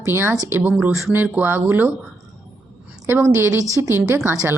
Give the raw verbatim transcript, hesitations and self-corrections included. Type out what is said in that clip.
পেঁয়াজ এবং রসুনের কোয়াগুলো এবং দিয়ে দিচ্ছি তিনটে কাঁচা।